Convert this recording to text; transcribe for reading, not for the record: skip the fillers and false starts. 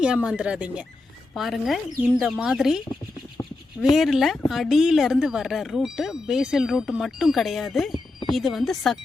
ஏமாந்துடாதீங்க. பாருங்கள், இந்த மாதிரி வேரில் அடியிலேருந்து வர்ற ரூட்டு, பேசில் ரூட்டு மட்டும் கிடையாது, இது வந்து.